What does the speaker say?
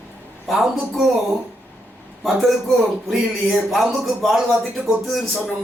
பாம்புக்கும் மற்றதுக்கும் புரியலையே, பாம்புக்கு பால் வாத்திட்டு கொத்துதுன்னு சொன்னோம்.